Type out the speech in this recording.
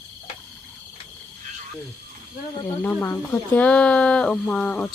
Để nó mang khó chứ ông mà.